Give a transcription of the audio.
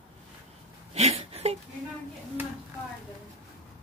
You're not getting much farther.